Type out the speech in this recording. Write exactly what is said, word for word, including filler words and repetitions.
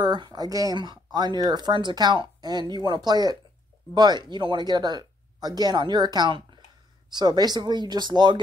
A game on your friend's account and you wanna play it, but you don't wanna get it again on your account. So basically you just log